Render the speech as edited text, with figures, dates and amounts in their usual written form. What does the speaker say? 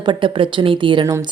பட்ட பிரச்சனை தீரணும்.